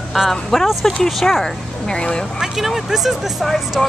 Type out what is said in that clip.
What else would you share, Marylou? You know what? This is the size dog.